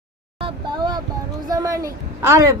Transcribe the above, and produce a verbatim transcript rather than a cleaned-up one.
আব্বা ও আব্বা, রোজা মানে? আরে।